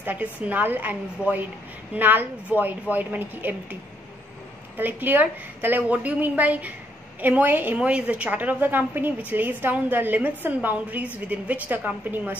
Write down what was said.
That is null and void. Null, void. Void মানে কি? MT. তাহলে clear? তাহলে what do you mean by MOA? MOA is the charter of the company which lays down the limits and boundaries within which the company must